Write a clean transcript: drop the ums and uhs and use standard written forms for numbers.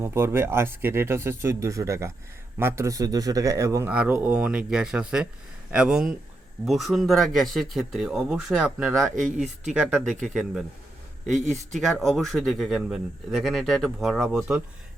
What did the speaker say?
পড়বে আজকে রেট হচ্ছে 1400 টাকা, মাত্র 1400 টাকা। এবং আরও অনেক গ্যাস আছে। এবং বসুন্ধরা গ্যাসের ক্ষেত্রে অবশ্যই আপনারা এই স্টিকারটা দেখে কিনবেন, এই স্টিকার অবশ্যই দেখে কিনবেন। দেখেন এটা একটা ভরা বোতল।